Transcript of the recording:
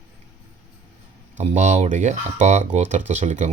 அம்மாவுடைய அப்பா கோத்திரத்தை சொல்லிக்கோங்க.